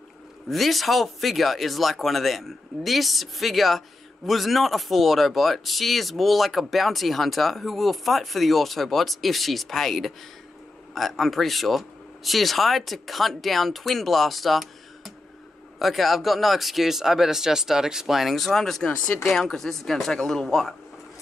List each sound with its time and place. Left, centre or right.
0.5 s speech: centre
18.9 s speech: centre
19.2 s speech: centre